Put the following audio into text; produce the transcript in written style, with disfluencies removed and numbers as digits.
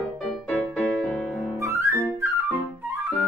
(no speech)